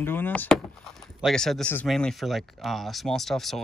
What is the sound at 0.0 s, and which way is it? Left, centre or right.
Speech, centre.